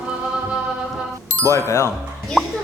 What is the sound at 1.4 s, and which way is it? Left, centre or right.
Speech, left.